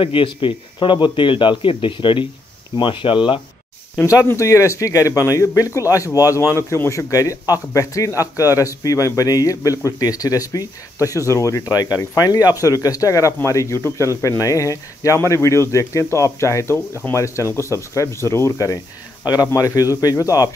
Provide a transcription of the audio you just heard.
Gas पे थोड़ा बहुत तेल डाल के डिश रेडी माशाअल्लाह। यम सात तुम यह रेसिपी घर बनाइयो, बिल्कुल आस वाजवानुक हियो मुशक घर, अख बेहतरीन अख रेसिपी बने ये, बिल्कुल टेस्टी रेसिपी, तुम ज़रूर ट्राई करें। फाइनली आपसे रिक्वेस्ट है, अगर आप हमारे यूट्यूब चैनल पर नए हैं या हमारे वीडियोस देखते हैं तो आप चाहे तो हमारे इस चैनल को सब्सक्राइब ज़रूर करें। अगर आप हमारे फेसबुक पेज में तो आप।